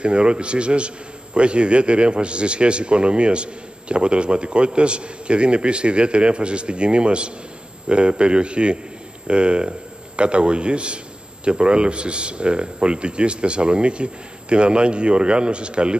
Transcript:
Την ερώτησή σας, που έχει ιδιαίτερη έμφαση στη σχέση οικονομίας και αποτελεσματικότητας και δίνει επίσης ιδιαίτερη έμφαση στην κοινή μας περιοχή καταγωγής και προέλευσης πολιτικής στη Θεσσαλονίκη, την ανάγκη οργάνωσης καλύτερης.